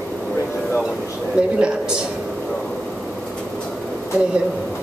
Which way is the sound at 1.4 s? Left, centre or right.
Centre.